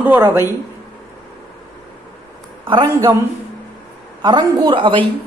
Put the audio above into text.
சான்றோர் அவை, அரங்கம், அரங்கூர் அவை.